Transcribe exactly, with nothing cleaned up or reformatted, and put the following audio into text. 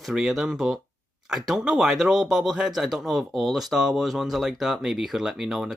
Three of them, but I don't know why they're all bobbleheads. I don't know if all the Star Wars ones are like that. Maybe you could let me know in the